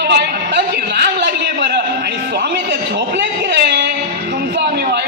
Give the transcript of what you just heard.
भक्तांची रांग लागली आहे बरं, आणि स्वामी ते झोपलेत की रे. तुमचा आम्ही वाईट.